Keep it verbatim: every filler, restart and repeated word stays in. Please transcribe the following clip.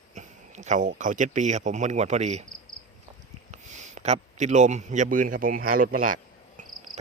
เขาเขาเจ็ดปีครับผมหมดงวดพอดี ครับติดลมอย่าบืนครับผมหารถมาลาก